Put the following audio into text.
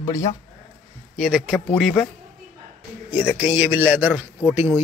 बढ़िया। ये देखें पूरी पे, ये देखें ये भी लेदर कोटिंग हुई।